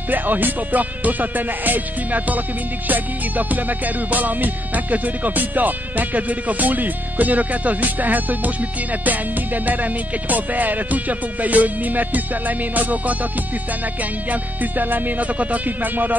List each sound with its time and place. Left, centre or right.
0.1 s music: right
10.3 s music: right
14.3 s music: right